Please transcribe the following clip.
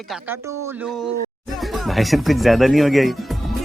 કાકાટોલો. भाईजान, कुछ ज्यादा नहीं हो गया ये?